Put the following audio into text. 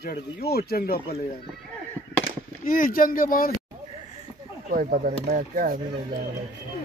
چڑھدی، او چنگا پلیئر۔ ایہہ چنگے بن۔ کوئی پتہ نہیں، میں کیا بھی نہیں جاندا۔